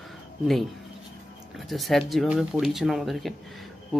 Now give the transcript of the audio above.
নেই। আচ্ছা, স্যার যেভাবে পড়িয়েছেন আমাদেরকে।